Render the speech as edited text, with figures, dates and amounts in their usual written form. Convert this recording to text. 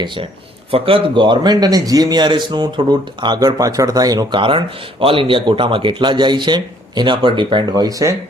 છે. ફક્ત ગવર્મેન્ટ અને જીએમઈઆરએસનું થોડું આગળ પાછળ થાય, એનું કારણ ઓલ ઇન્ડિયા કોટામાં કેટલા જાય છે એના પર ડિપેન્ડ હોય છે.